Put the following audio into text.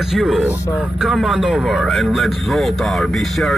You. Come on over and let Zoltar be sheriff.